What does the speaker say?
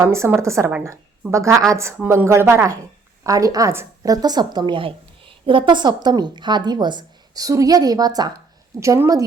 स्वामी समर्थ सर्वांना. बघा, आज मंगळवार आहे आणि आज रथसप्तमी आहे. रथसप्तमी हा दिवस सूर्यदेवाचा जन्मदिवस.